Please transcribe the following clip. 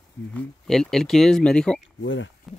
¿Él quién es? Me dijo. Güera.